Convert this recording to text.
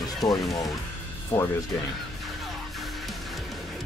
Story mode for this game.